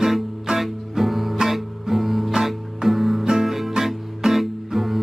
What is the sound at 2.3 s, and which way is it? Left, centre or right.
Music, centre.